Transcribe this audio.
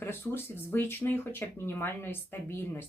Ресурсів, звичної, хоча б мінімальної стабільності.